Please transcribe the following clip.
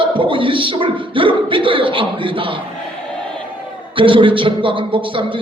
보고 있음을 여러분 믿어야 합니다. 그래서 우리 전광훈 목사님도.